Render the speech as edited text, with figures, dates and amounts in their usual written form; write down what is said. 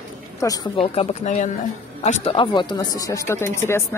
Тоже футболка обыкновенная. А что? А вот у нас еще что-то интересное.